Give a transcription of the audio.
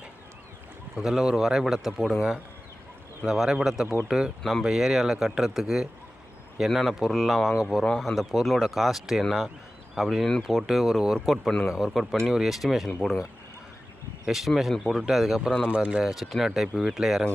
முதல்ல ஒரு வரைபடத்தை போடுங்க. அந்த வரைபடத்தை போட்டு நம்ம ஏரியாவில் கட்டுறதுக்கு என்னென்ன பொருள்லாம் வாங்க போகிறோம், அந்த பொருளோட காஸ்ட்டு என்ன அப்படின்னு போட்டு ஒரு ஒர்க் அவுட் பண்ணுங்கள். ஒர்க் அவுட் பண்ணி ஒரு எஸ்டிமேஷன் போடுங்க. எஸ்டிமேஷன் போட்டுட்டு அதுக்கப்புறம் நம்ம அந்த செட்டிநாடு டைப்பு வீட்டில் இறங்குங்க.